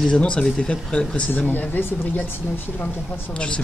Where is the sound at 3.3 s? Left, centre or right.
Left.